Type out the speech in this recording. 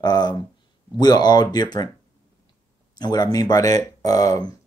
We are all different. And what I mean by that,